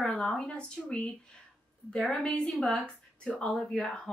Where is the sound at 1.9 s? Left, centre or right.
Centre.